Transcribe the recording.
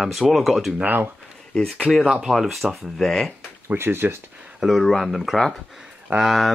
So all I've got to do now is clear that pile of stuff there, which is just a load of random crap.